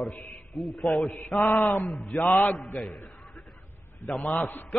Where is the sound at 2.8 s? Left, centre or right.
Centre.